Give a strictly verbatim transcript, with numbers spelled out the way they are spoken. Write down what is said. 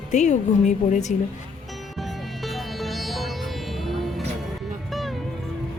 ও ঘুমিয়ে পড়েছিল।